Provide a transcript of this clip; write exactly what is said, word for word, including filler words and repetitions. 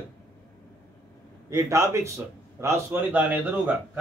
ఈ టాపిక్స్ రాసుకొని దాని ఎదురుగా.